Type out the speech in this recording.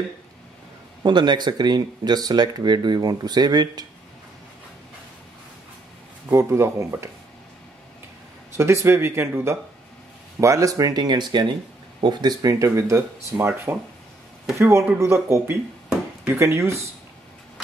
On the next screen, just select where do you want to save it. Go to the home button. So this way we can do the wireless printing and scanning of this printer with the smartphone. If you want to do the copy, you can use